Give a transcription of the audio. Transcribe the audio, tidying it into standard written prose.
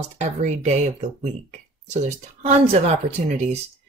Every day of the week. So there's tons of opportunities.